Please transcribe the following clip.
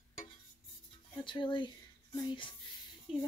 That's really nice. Even